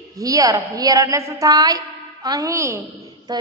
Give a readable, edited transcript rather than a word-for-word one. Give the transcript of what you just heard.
Here. Here એટલે શું થાય? અહીં. તો.